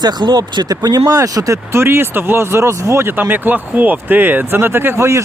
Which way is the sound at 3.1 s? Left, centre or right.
Right.